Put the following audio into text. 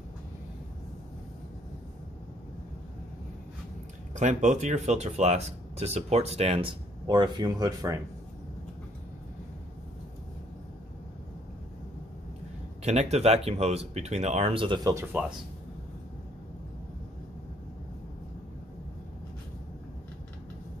Clamp both of your filter flasks to support stands or a fume hood frame. Connect the vacuum hose between the arms of the filter flask.